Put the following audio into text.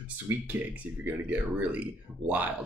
Sweet cakes if you're going to get really wild.